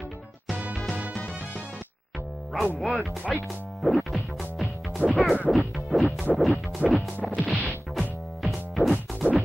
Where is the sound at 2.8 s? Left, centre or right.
Centre.